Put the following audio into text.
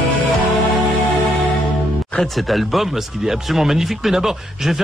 De cet album parce qu'il est absolument magnifique. Mais d'abord, je vais faire